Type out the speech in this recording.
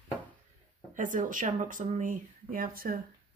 Has the little shamrocks on the outer.